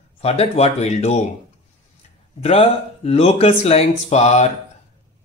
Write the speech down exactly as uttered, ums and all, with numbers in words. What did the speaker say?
For that, what we will do? Draw locus lines for.